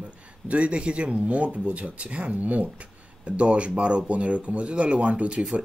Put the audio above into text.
যদি দেখি যে মোট বোঝাচ্ছে, হ্যাঁ মোট 10, 12, 15 এরকম হচ্ছে, তাহলে 1 2 3 4।